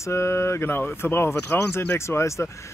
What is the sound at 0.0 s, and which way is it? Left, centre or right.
Speech, left.